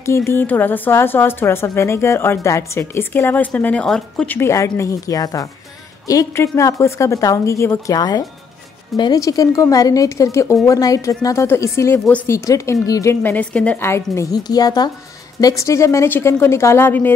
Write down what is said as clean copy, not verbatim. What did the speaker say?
की थी, थोड़ा सा सोया सॉस, थोड़ा सा विनेगर और that's it. इसके अलावा इसमें मैंने और कुछ भी ऐड नहीं किया था। एक ट्रिक मैं आपको इसका बताऊंगी कि वो क्या है। मैंने चिकन को मैरिनेट करके ओवरनाइट रखना था, तो इसीलिए वो सीक्रेट इंग्रेडिएंट मैंने इसके अंदर ऐड नहीं किया था। नेक्स्ट डे जब मैंने चिकन को निकाला, अभी मेरे